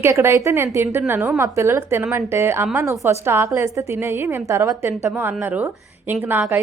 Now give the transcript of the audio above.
ఎక్కడైతే నేను తింటున్నాను, మా పిల్లలకు తినమంటే అమ్మ నువ్వు ఫస్ట్ ఆకలేస్తే తినేయి, మేము తర్వాత తింటాము అన్నారు. ఇంక నాకైతే.